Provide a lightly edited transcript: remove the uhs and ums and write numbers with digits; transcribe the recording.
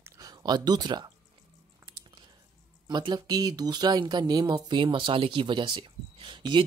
और दूसरा मतलब कि दूसरा इनका name of fame मसाले की वजह से। ये।